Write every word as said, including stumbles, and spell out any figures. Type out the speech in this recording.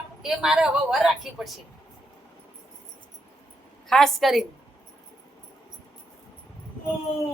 એ મારે હવે વર રાખવી પડશે, ખાસ કરીને.